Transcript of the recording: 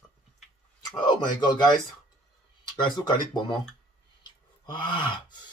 Oh my God, guys. Guys, look at it, Pomo. Ah.